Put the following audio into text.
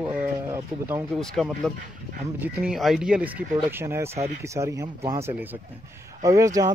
आपको बताऊं कि उसका मतलब हम जितनी आइडियल इसकी प्रोडक्शन है सारी की सारी हम वहाँ से ले सकते हैं। और जहाँ।